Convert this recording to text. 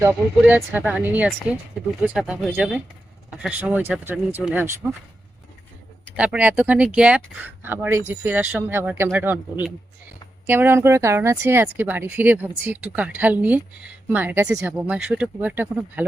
Double করে আর ছাতা আনিনি আজকে, দুটো ছাতা হয়ে যাবে। আসার সময় ওই ছাতাটা নিয়ে চলে আসবো। তারপরে এতখানি গ্যাপ, আবার এই যে ফেরার সময় আবার ক্যামেরাটা অন করলাম। ক্যামেরা অন করার কারণ আছে, আজকে বাড়ি ফিরে ভাবছি একটু কাঁঠাল নিয়ে মায়ের কাছে যাবো। মায়ের শরীরটা খুব একটা কোনো ভালো।